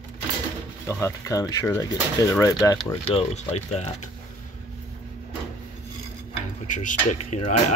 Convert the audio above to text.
You'll have to kind of make sure that gets fitted right back where it goes, like that. And put your stick here.